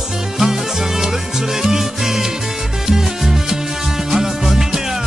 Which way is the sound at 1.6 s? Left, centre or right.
Centre.